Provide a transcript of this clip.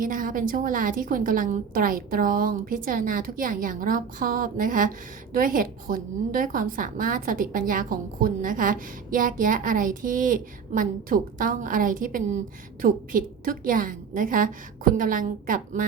นะคะเป็นช่วงเวลาที่คุณกำลังไตร่ตรองพิจารณาทุกอย่างอย่างรอบคอบนะคะ ด้วยเหตุผลด้วยความสามารถสติปัญญาของคุณนะคะ แยกแยะอะไรที่มันถูกต้องอะไรที่เป็นถูกผิดทุกอย่างนะคะ คุณกำลังกลับมา